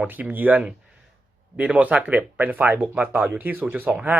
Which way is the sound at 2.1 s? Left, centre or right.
Right.